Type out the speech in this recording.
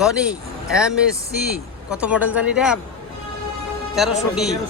Sony MSc কত model জানি রে? 1300 ডি।